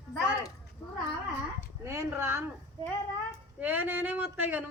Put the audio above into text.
దా, నువ్వు రావా? నేను రాను. ఏరా? ఏ నేనేమొత్తా ఇక.